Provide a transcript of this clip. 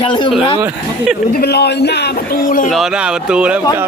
อย่าลืมนะผมจะไปรอหน้าประตูเลย รอหน้าประตูแล้ว